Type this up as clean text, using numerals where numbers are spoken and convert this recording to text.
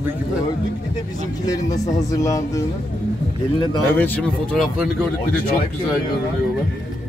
Gördük bir de bizimkilerin nasıl hazırlandığını. Gelinle damat. Evet, şimdi fotoğraflarını gördük, bir de çok güzel görünüyorlar.